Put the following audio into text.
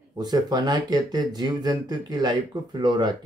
उसे फना कहते हैं, जीव जंतु की लाइफ को फ्लोरा।